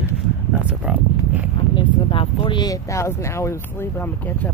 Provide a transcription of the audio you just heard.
That's a problem. I'm missing about 48,000 hours of sleep, but I'm gonna catch up.